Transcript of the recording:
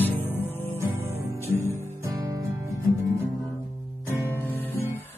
Change.